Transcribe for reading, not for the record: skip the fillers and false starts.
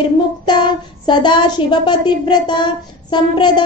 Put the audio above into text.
నిర్ముక్త సదాశివపతివ్రత సంప్రదా.